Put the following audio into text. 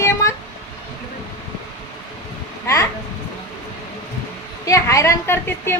मग हा ते हैराण करते ते.